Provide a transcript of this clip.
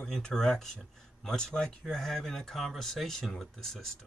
Interaction, much like you're having a conversation with the system.